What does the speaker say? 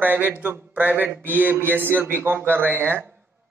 जो private BA, BSc और BCom कर रहे हैं,